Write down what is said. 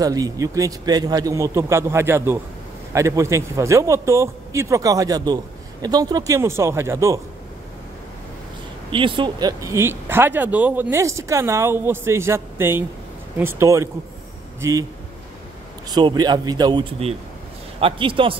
Ali e o cliente pede um motor por causa do radiador. Aí depois tem que fazer o motor e trocar o radiador. Então troquemos só o radiador. Isso, e radiador, neste canal vocês já têm um histórico sobre a vida útil dele. Aqui estão as